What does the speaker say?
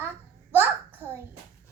Broccoli.